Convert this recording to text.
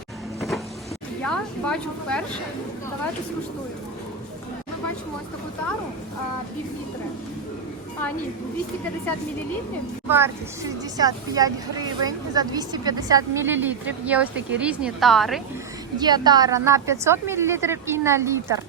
Я бачу вперше. Давайте скуштуємо. Ми бачимо ось таку тару, пів літри. А, ні, 250 мл. Вартість 65 гривень за 250 мл. Є ось такі різні тари. Є тара на 500 мл і на літр.